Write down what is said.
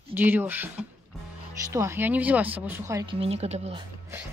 Дерешь. Что? Я не взяла с собой сухарики, мне некогда было.